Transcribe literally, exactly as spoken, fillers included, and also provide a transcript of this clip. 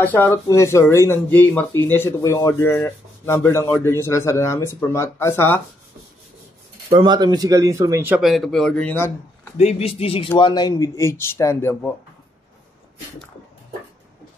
Shoutout po si Sir Ray ng J. Martinez. Ito po yung order number ng order niyo sa Lazada namin sa Permat, ah, sa Permata Musical Instrument Shop. And ito po yung order niyo na Davis D six one nine with H stand. Yan po.